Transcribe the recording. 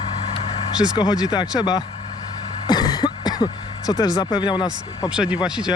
Wszystko chodzi tak jak trzeba, co też zapewniał nas poprzedni właściciel.